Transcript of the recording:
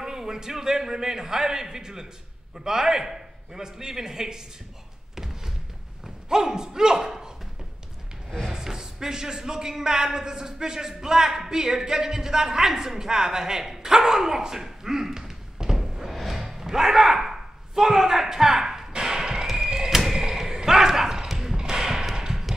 Until then, remain highly vigilant. Goodbye. We must leave in haste. Holmes, look! There's a suspicious-looking man with a suspicious black beard getting into that hansom cab ahead. Come on, Watson! Driver, follow that cab! Faster!